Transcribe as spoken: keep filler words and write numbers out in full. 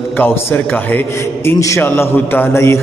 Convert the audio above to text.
कौसर का है। इंशाअल्लाह ताला ये।